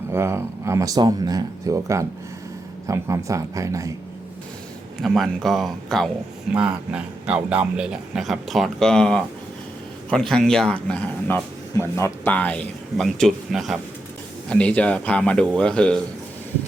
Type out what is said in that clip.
ก็เอามาซ่อมนะฮะถือโอกาส ทำความสะอาดภายใน น้ำมันก็เก่ามากนะ เก่าดำเลยแหละนะครับ ถอดก็ ค่อนข้างยากนะฮะน็อตเหมือนน็อตตายบางจุดนะครับ อันนี้จะพามาดูก็คือ